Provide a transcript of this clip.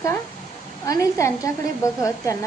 का? अनिल त्यांच्याकडे बघत त्यांना.